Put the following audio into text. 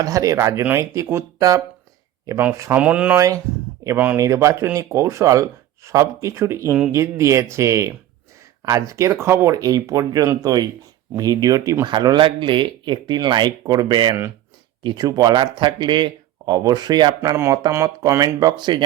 একাধারে রাজনৈতিক উত্তাপ এবং সমন্বয় এবং নির্বাচনী কৌশল সব কিছুর ইঙ্গিত দিয়েছে। আজকের খবর এই পর্যন্তই। ভিডিওটি ভালো লাগলে একটি লাইক করবেন। কিছু বলার থাকলে অবশ্যই আপনার মতামত কমেন্ট বক্সে।